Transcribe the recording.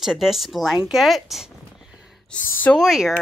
To this blanket, Sawyer.